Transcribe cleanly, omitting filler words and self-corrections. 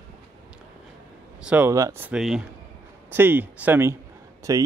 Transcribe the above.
So that's the T, semi-T.